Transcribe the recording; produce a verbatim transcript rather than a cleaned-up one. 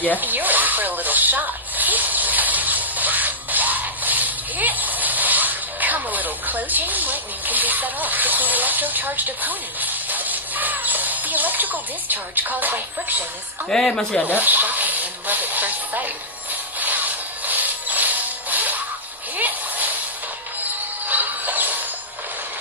Ya. You're in for a little shock. Come a little close. Chain lightning can be set off between electrocharged opponents. The electrical discharge caused by friction is Eh, masih ada. Shocking than love at first sight.